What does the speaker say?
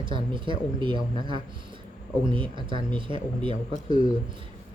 อาจารย์มีแค่องค์เดียวนะคะ องค์นี้อาจารย์มีแค่องค์เดียวก็คือ